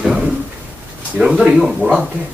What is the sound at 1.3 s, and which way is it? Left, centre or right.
Speech, centre.